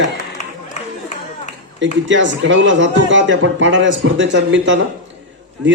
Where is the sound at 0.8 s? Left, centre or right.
Left.